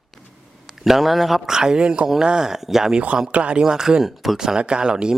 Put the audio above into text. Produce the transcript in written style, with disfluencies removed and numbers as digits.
ดังนั้นนะครับ ใครเล่นกองหน้าอยากมีความกล้าที่มากขึ้น ฝึกสถานการณ์เหล่านี้